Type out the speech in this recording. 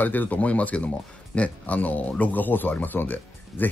れてると思いますけども、ね、録画放送ありますので、ぜひ。